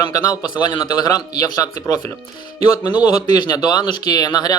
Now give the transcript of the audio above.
Канал, посилання на телеграм є в шапці профілю. І от минулого тижня до Анушки.